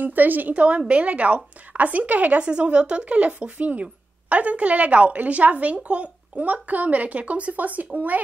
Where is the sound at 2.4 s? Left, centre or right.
Right.